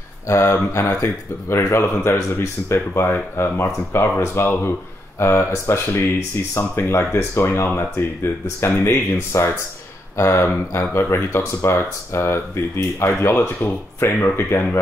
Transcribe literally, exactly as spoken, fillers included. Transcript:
Um, and I think very relevant there is a recent paper by uh, Martin Carver as well, who uh, especially sees something like this going on at the, the, the Scandinavian sites, um, uh, where he talks about uh, the, the ideological framework again, where